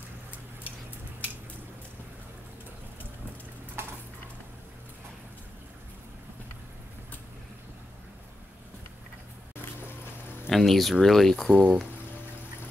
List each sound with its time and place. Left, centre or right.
3.8 s dishes: right
10.5 s speech: centre
11.5 s speech: right